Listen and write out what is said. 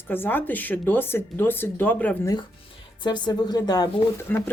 Сказати, що досить, досить добре в них це все виглядає. Бо, от, наприклад,